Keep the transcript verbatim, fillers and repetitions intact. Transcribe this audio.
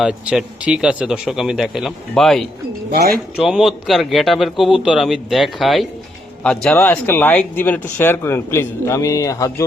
আচ্ছা ঠিক আছে দর্শক, আমি দেখাইলাম। ভাই ভাই চমৎকার গেটআপের কবুতর আমি দেখাই। আর যারা আজকে লাইক দিবেন একটু শেয়ার করেন প্লিজ, আমি হাত জোড়।